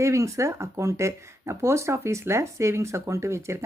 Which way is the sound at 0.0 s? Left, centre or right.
Right.